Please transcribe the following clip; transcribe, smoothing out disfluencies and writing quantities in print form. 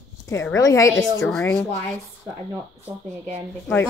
Okay, I really hate this drawing. Twice, but I'm not swapping again because